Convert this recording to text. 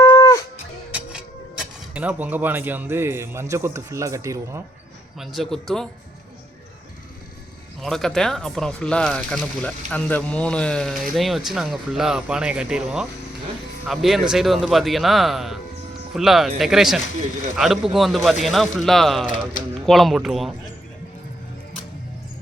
ஏன்னா பொங்க பானைக்கு வந்து மஞ்சள் கொத்து ஃபுல்லாக கட்டிடுவோம். மஞ்சள் கொத்தும் முடக்கத்தை அப்புறம் ஃபுல்லாக கண்ணுப்பூலை அந்த 3 இதையும் வச்சு நாங்கள் ஃபுல்லாக பானையை கட்டிடுவோம். அப்படியே இந்த சைடு வந்து பார்த்திங்கன்னா ஃபுல்லாக டெக்கரேஷன், அடுப்புக்கும் வந்து பார்த்திங்கன்னா ஃபுல்லாக கோலம் போட்டுருவோம்.